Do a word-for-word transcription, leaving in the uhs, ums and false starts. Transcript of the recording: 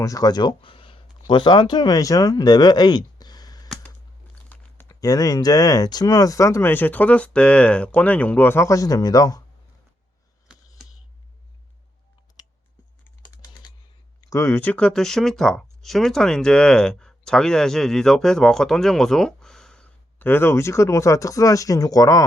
정식까지요. 그 사운드메이션 레벨 팔. 얘는 이제 측면에서 사운드메이션이 터졌을 때 꺼낸 용도라 생각하시면 됩니다. 그리고 위치크래프트 슈미타. 슈미타는 이제 자기 자신 리더 패에서 마커 던지는 것으로, 그래서 위치크래프트 몬스터를 특수화시킨 효과랑.